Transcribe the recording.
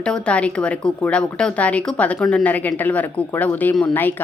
1వ తారీఖు వరకు కూడా, 1వ తారీఖు 11:30 గంటల వరకు కూడా ఉదయం ఉన్నాయి.